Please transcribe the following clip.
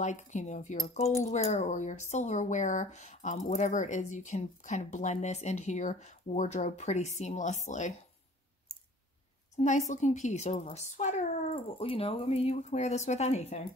Like, you know, if you're a gold wearer or you're a silver wearer, whatever it is, you can kind of blend this into your wardrobe pretty seamlessly. It's a nice looking piece over a sweater, you know, I mean, you can wear this with anything.